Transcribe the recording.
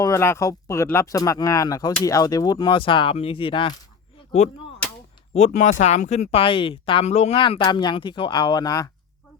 เวลาเขาเปิดรับสมัครงานน่ะ เขาสิเอาแต่วุฒิ ม.3 จังซี่นะ เรียน กศน. เอา วุฒิ ม.3 ขึ้นไป ตามโรงงานตามหยังที่เขาเอาอะนะ คน